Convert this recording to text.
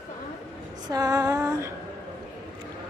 Sa